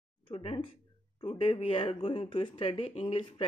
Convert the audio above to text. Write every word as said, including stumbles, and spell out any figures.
Students, today we are going to study English.